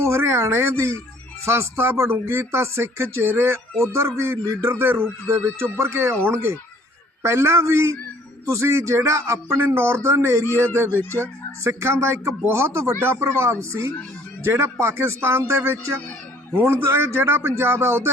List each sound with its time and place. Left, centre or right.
0.0 s speech: right